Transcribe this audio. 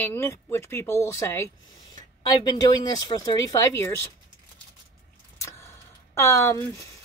Which people will say. I've been doing this for 35 years.